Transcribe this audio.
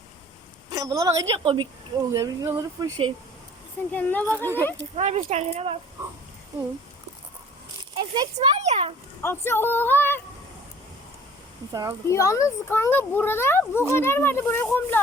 Buna bakınca komik oluyor. Videoları full şey. Sen kendine bak hele. Harbi kendine bak. Hı. Efekt var ya. Atı oha. Sana Yalnız kanka burada bu kadar vardı. Buraya komple.